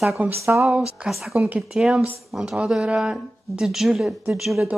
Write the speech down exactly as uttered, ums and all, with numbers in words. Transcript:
Sakom sau, ką sakom kitiems, man atrodo, yra didžiulė, didžiulė.